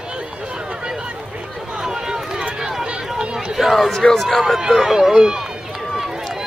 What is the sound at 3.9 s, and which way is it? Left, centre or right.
Speech, centre.